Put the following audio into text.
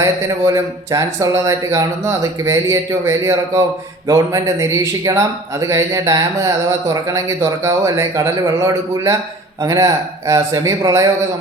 പ്രളയത്തിന് പോലും ചാൻസ് ഉള്ളതായിട്ട് കാണുന്നു. അത് വേലിയേറ്റവും വേലിയിറക്കവും ഗവൺമെൻറ് നിരീക്ഷിക്കണം. അത് കഴിഞ്ഞ് ഡാം അഥവാ തുറക്കണമെങ്കിൽ തുറക്കാവോ, അല്ലെങ്കിൽ കടൽ വെള്ളം എടുക്കില്ല. അങ്ങനെ സെമി പ്രളയമൊക്കെ.